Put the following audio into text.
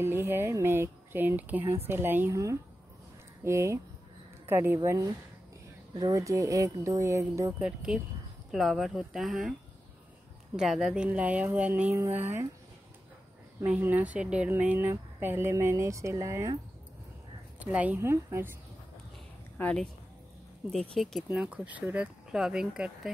ली है, मैं एक फ्रेंड के यहाँ से लाई हूँ। ये करीबन रोज़ एक दो एक दो करके फ्लावर होता है। ज़्यादा दिन लाया हुआ नहीं हुआ है, महीना से 1.5 महीना पहले मैंने इसे लाई हूँ। और देखिए कितना खूबसूरत फ्लावरिंग करता है।